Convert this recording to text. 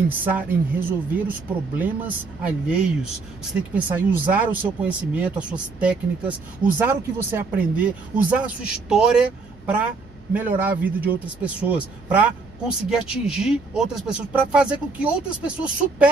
Pensar em resolver os problemas alheios. Você tem que pensar em usar o seu conhecimento, as suas técnicas, usar o que você aprender, usar a sua história para melhorar a vida de outras pessoas, para conseguir atingir outras pessoas, para fazer com que outras pessoas superem.